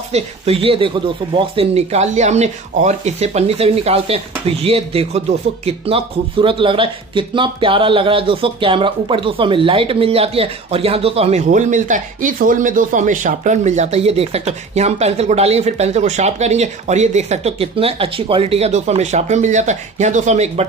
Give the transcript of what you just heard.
से। तो ये देखो दोस्तों बॉक्स से निकाल लिया हमने और इसे पन्नी से भी निकालते हैं। तो ये देखो दोस्तों कितना खूबसूरत लग रहा है, कितना प्यारा लग रहा है दोस्तों कैमरा। ऊपर दोस्तों हमें लाइट मिल जाती है और यहाँ दोस्तों हमें होल मिलता है। इस होल में दोस्तों हमें शार्पनर मिल जाता है। ये देख सकते हो, यहाँ हम पेंसिल को डालेंगे, फिर पेंसिल को शार्प करेंगे और ये देख सकते हो कितना अच्छी क्वालिटी का दोस्तों हमें शार्पनर मिल जाता है। यहाँ दोस्तों हमें एक बटन।